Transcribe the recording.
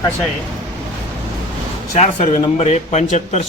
कशा आहे? 4 survey number आहे 75.